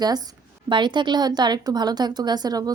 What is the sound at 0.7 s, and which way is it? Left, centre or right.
A woman's voice, right.